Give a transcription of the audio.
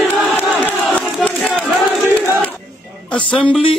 Assembly.